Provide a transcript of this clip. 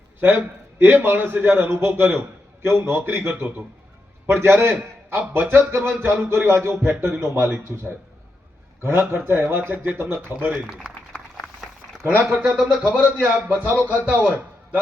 સાહેબ, એ માણસે જ્યારે અનુભવ કર્યો કે હું નોકરી કરતો હતો, પણ જ્યારે આ બચત કરવાનું ચાલુ કર્યું, આજે હું ફેક્ટરીનો માલિક છું. સાહેબ, ઘણા ખર્ચા એવા છે કે જે તમને ખબર નહીં. ઘણા ખર્ચા તમને ખબર જ નહીં. આ મસાલો ખાતા હોય.